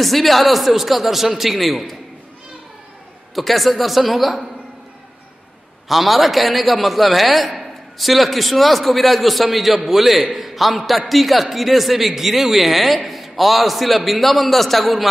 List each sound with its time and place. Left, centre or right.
0.0 s a man's voice: centre
3.3 s a man's voice: centre
5.9 s a man's voice: centre